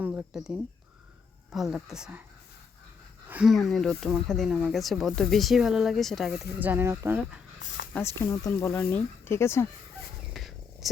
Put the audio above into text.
সুন্দর একটা দিন, ভালো লাগতেছে। মানে রৌদ্র মাখা দিন আমার কাছে বড্ড বেশি ভালো লাগে, সেটা আগে থেকে জানেন আপনারা, আজকে নতুন বলার নেই, ঠিক আছে।